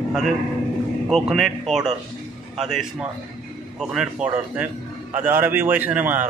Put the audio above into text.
هذا coconut powder، هذا اسمه coconut powder. هذا عربي ويش أنا ما.